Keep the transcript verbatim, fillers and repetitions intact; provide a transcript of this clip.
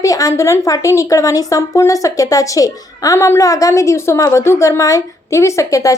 આંદોલન ફાટી નીકળવાની સંપૂર્ણ શક્યતા છે. આ મામલો આગામી દિવસોમાં વધુ ગરમાય તેવી શક્યતા.